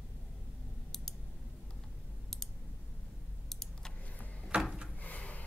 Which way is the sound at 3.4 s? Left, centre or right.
Centre.